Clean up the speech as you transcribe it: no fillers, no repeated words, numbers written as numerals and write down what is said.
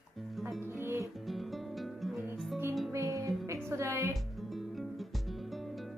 ताकि ये मेरी स्किन में फिक्स हो जाए।